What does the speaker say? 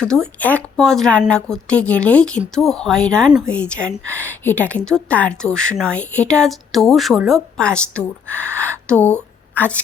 শুধু এক পদ রান্না করতে গেলেই কিন্তু হয়রান হয়ে যান। এটা কিন্তু তার দোষ নয়, এটা দোষ হলো বাস্তুর। তো আজ।